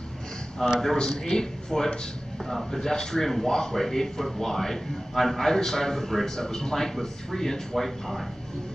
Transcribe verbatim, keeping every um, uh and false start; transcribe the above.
Uh, there was an eight-foot uh, pedestrian walkway, eight foot wide, on either side of the bridge that was planked with three-inch white pine.